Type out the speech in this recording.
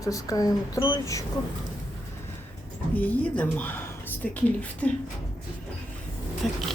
Натискаємо троєчку і їдемо. Ось такі ліфти. Такі.